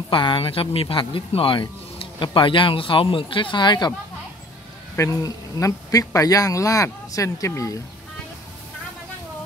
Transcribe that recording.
ปลานะครับ มีผักนิดหน่อยแล้วปลาย่างของเขาเหมือนคล้าย ๆ กับ เป็นน้ำพริกปลาย่างราดเส้นเกี๊ยวหมี่